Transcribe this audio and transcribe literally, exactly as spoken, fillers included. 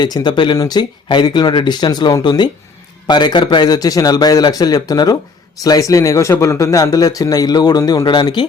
చింతపల్లి నుంచి ఐదు కిలోమీటర్ డిస్టెన్స్లో ఉంటుంది. Per acre price వచ్చేసి నలభై ఐదు లక్షలు చెప్తున్నారు. స్లైట్లీ నెగోషియబుల్ ఉంటుంది. అందులో చిన్న ఇల్లు కూడా ఉంది ఉండడానికి.